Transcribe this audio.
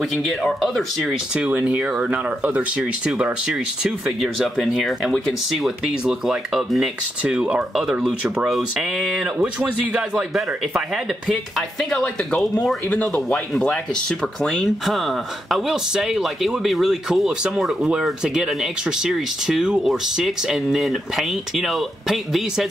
We can get our other Series 2 in here, or not our other Series 2, but our Series 2 figures up in here, and we can see what these look like up next to our other Lucha Bros. And which ones do you guys like better? If I had to pick, I think I like the gold more, even though the white and black is super clean. Huh. I will say, like, it would be really cool if someone were to get an extra Series 2 or 6 and then paint, you know, paint these head